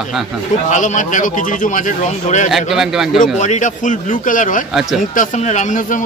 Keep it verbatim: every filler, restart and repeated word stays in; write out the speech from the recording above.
হ্যাঁ, হ্যাঁ। খুব ভালো মাছ। দেখো, কিছু কিছু মাছের রং ধরে আছে। একদম, একদম, একদম, একদম। পুরো বডিটা ফুল ব্লু কালার হয়। আচ্ছা। মুখটার সামনে রামধনুর।